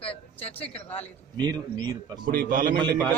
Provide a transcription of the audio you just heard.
చర్చ ఇక్కడ రాలేదు. మీరు ఇప్పుడు ఈ పార్లమెంట్ ఎన్నికల